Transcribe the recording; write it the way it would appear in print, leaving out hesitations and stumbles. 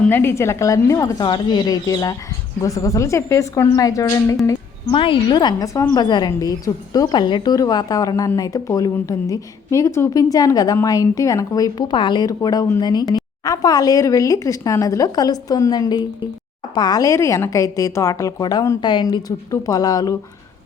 ఉందండి. ఈ చిలకలన్నీ ఒక చోట చేరైతే ఇలా గుసగుసలు చెప్పేసుకుంటున్నాయి చూడండి. మా ఇల్లు రంగస్వామి బజార్ అండి. చుట్టూ పల్లెటూరు వాతావరణాన్ని అయితే పోలి ఉంటుంది. మీకు చూపించాను కదా, మా ఇంటి వెనక వైపు పాలేరు కూడా ఉందని. ఆ పాలేరు వెళ్ళి కృష్ణానదిలో కలుస్తుందండి. ఆ పాలేరు వెనకైతే తోటలు కూడా ఉంటాయండి. చుట్టూ పొలాలు.